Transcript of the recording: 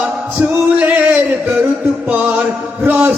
রাসূলের দরুদ পর।